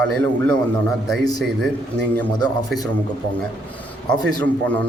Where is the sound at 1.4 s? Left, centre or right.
Centre.